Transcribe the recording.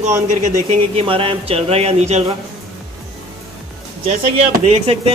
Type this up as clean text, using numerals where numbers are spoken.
On करके देखेंगे कि हमारा एम्प चल रहा है या नहीं चल रहा। जैसा कि आप देख सकते हैं।